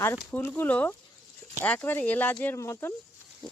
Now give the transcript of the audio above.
আর ফুলগুলো একবারে এলাচের মতন।